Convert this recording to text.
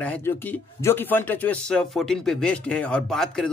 है जो कि फनटच OS 14 पे बेस्ड है। और बात करें।